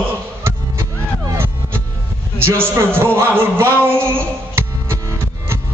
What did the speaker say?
Just before I was born.